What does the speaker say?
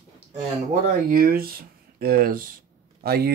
And what I use is I